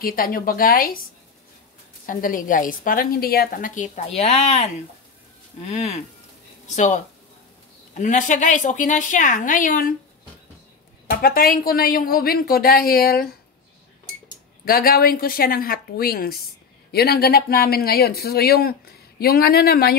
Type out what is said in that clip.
Kita nyo ba, guys? Sandali, guys. Parang hindi yata nakita. Yan. So, ano na siya, guys? Okay na siya. Ngayon, papatayin ko na yung oven ko dahil gagawin ko siya ng hot wings. Yun ang ganap namin ngayon. So, yung ano naman,